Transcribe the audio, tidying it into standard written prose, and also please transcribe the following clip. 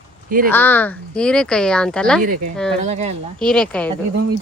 ಹೀರೆಕಾಯಿ ಅಂತಲ್ಲ? ಹೀರೆಕಾಯಿ, ಪಡವಲಕಾಯಿ ಅಲ್ಲ. ಹೀರೆಕಾಯಿ. ಇದು.